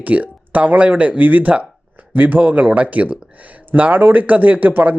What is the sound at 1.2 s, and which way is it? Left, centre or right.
Speech, right.